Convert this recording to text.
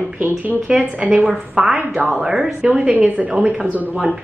Painting kits, and they were $5. The only thing is it only comes with one